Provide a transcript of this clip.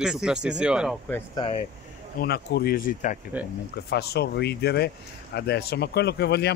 Di superstizione. Però questa è una curiosità che comunque fa sorridere adesso, ma quello che vogliamo.